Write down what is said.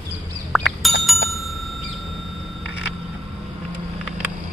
(no speech)